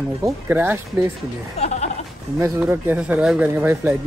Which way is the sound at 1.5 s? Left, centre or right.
Left.